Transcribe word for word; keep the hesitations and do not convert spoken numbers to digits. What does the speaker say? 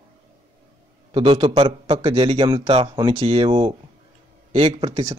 तो दोस्तों परिपक्व जेली की अम्लता होनी चाहिए वो एक प्रतिशत।